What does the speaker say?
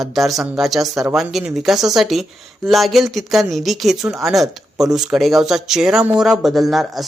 मतदारसंघाच्या सर्वांगीण विकासासाठी लागेल तितका निधी खेचून आणत पलूस कडेगावचा चेहरा मोहरा बदलणार.